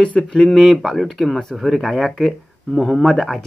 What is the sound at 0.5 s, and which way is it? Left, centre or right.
Speech, centre.